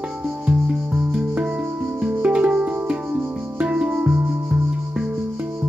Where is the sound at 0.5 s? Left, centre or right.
Centre.